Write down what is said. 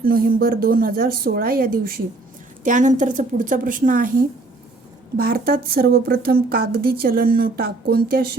November 2016 या दिवशी. त्यानंतरचा पुढचा प्रश्न आहे, भारतात सर्वप्रथम कागदी चलन नोटा कोणत्या